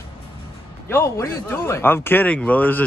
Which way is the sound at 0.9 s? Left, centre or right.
Centre.